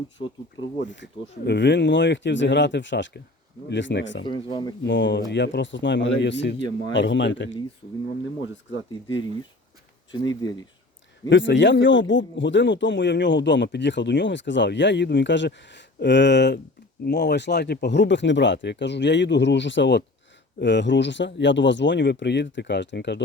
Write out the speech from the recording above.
Що тут проводити? То, що він, Він мною хотів зіграти в шашки. лісник Ну, не знаю, сам. що він з вами хотів зіграти. Ну, я просто знаю, в мене є всі Але він є майстер аргументи. лісу, він вам не може сказати, йди ріж чи не йди ріж. Він Дивіться, я в нього був так, як йому годину тому, я в нього вдома під'їхав до нього і сказав, я їду. Він каже, мова йшла, типу, грубих не брати. Я кажу, я їду гружуся, от, гружуся, я до вас дзвоню, ви приїдете, кажете. Він каже,